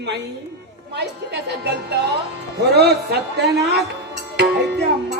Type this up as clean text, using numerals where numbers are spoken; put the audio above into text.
माई. माईक कित्याक गलत? खरो सत्यानाश त्या.